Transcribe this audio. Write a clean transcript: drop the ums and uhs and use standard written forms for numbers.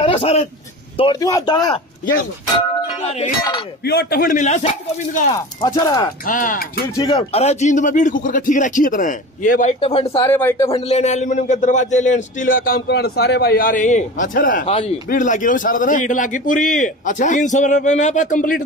अरे सारे तोड़ दूं आप दाना ये प्योर टफंड मिला संत गोविंद का। अच्छा रहा। हाँ। ठीक ठीक है। अरे जींद में भीड़ कुकर का ठीक रखी है तने। ये भाई टफंड सारे भाई टफंड लेने, एल्यूमिनियम के दरवाजे लेने, स्टील का काम कराने सारे भाई आ रहे हैं। अच्छा रहा। हाँ जी। भीड़ लगी रही सारा दिन। भीड़ लगी पूरी। अच्छा। 300 रुपए में आप कंप्लीट।